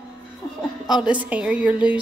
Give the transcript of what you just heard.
All this hair you're losing.